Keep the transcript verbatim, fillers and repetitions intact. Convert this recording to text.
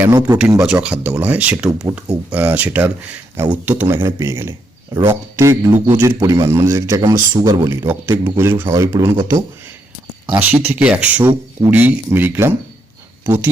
কেন প্রোটিন বাঁচাও খাদ্য বলা হয় সেটার উপর আহ, সেটার আহ, উত্তর তোমরা এখানে পেয়ে গেলে। রক্তে গ্লুকোজের পরিমাণ, মানে যেটাকে আমরা সুগার বলি, রক্তে গ্লুকোজের স্বাভাবিক পরিমাণ কত? আশি থেকে একশো কুড়ি মিলিগ্রাম প্রতি।